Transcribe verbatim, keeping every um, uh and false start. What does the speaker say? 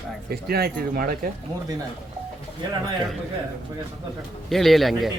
ಎಷ್ಟು ದಿನ ಆಯ್ತು ಇದು ಮಾಡೋಕ್ಕೆ? ಮೂರು ದಿನ ಆಯ್ತು. ಹೇಳಿ ಹೇಳಿ ಹಂಗೆ.